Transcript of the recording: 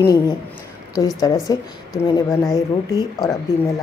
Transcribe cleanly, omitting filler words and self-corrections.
नहीं है। तो इस तरह से तो मैंने बनाई रोटी और अभी मैं।